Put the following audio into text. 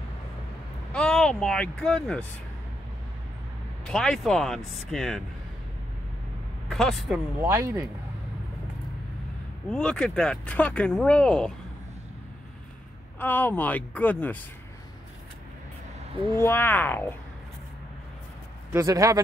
Oh my goodness. Python skin. Custom lighting. Look at that tuck and roll. Oh my goodness. Wow. Does it have an